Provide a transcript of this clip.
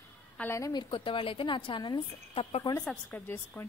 అలానే మీరు కొత్త వాళ్ళైతే నా ఛానల్ని తప్పకుండా సబ్స్క్రైబ్ చేసుకోండి.